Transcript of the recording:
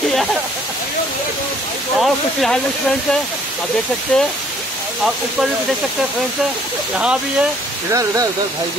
और कुछ यहाँ भी फ्रेंड्स है, आप देख सकते हैं, आप ऊपर भी देख सकते हैं फ्रेंड्स है, यहाँ भी है, इधर इधर उधर भाई।